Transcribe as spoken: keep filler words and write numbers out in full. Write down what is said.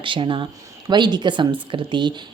ಲಕ್ಷಣ, ವೈದಿಕ ಸಂಸ್ಕೃತಿ.